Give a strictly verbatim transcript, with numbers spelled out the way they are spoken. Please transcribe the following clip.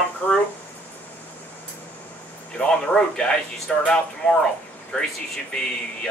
Crew. Get on the road, guys. You start out tomorrow. Tracy should be.